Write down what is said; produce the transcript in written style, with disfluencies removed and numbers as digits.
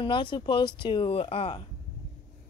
Not supposed to.